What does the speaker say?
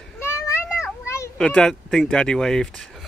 No, I'm not waving. I don't think Daddy waved.